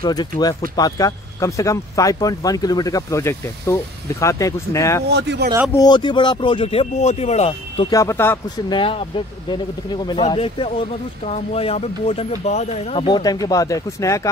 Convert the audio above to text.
Project हुआ है footpath का, कम से कम 5.1 किलोमीटर का प्रोजेक्ट है। तो दिखाते हैं कुछ नया। बहुत ही बड़ा प्रोजेक्ट है, बहुत ही बड़ा। तो क्या पता कुछ नया अपडेट देने को दिखने को मिले। हाँ, देखते हैं। और मतलब कुछ काम हुआ है यहाँ पे, बहुत टाइम के बाद है ना। हाँ, बहुत टाइम के बाद है, कुछ नया काम।